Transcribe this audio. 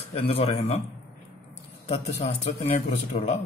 എന്ന് പറയുന്ന തത്വശാസ്ത്രത്തിനെ കുറിച്ചിട്ടുള്ള.